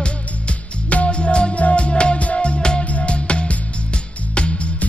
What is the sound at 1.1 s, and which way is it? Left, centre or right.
Music, left.